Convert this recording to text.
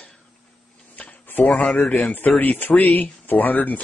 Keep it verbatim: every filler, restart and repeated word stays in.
four hundred thirty-three, four hundred.